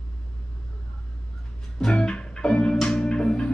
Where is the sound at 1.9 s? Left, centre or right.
Left.